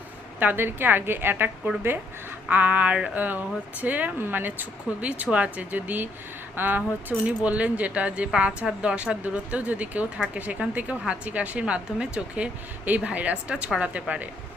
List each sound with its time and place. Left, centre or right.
0.3 s speech: right
2.5 s speech: centre